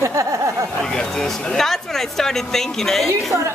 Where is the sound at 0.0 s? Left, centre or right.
Right.